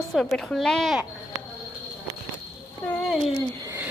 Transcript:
สวยเป็นคนแรก